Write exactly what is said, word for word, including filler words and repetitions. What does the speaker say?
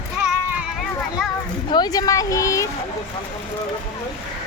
ওই যে মাহি।